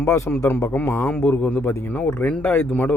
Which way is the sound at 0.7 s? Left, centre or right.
Left.